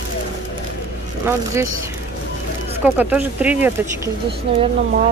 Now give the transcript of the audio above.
Ну, вот здесь сколько? Тоже 3 веточки. Здесь, наверное, мало.